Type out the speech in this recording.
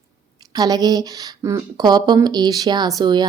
అలాగే కోపం, ఈర్ష్య, అసూయ.